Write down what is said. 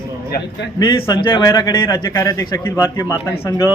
मी संजय वैरागडे, राज्य कार्याध्यक्ष, अखिल भारतीय मातंग संघ.